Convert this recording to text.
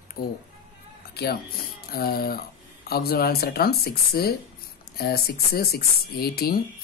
O. Okay, oxygen valence electron 6 6 6 18.